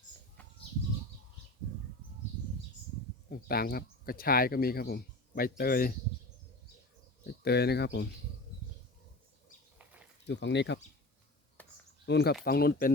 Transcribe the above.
ต่างๆครับกระชายก็มีครับผมใบเตย ใบเตยนะครับผม ดูฝั่งนี้ครับ นู่นครับฝั่งนู้นเป็น